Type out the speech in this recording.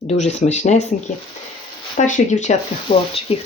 Дуже смачнесенькі. Так що, дівчатка, хлопчики,